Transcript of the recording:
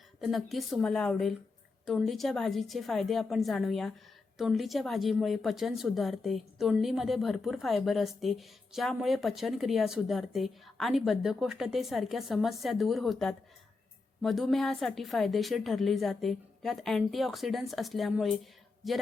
तर नक्कीच तुम्हाला आवडेल. तोंडलीच्या भाजीचे फायदे आपण जाणूया. तोंडलीच्या भाजीमुळे पचन सुधारते. तोंडलीमध्ये भरपूर फायबर असते, ज्यामुळे पचनक्रिया सुधारते आणि बद्धकोष्ठतेसारख्या समस्या दूर होतात. मधुमेहासाठी फायदेशीर ठरली जाते. यात अँटीऑक्सिडंट्स असल्यामुळे जे.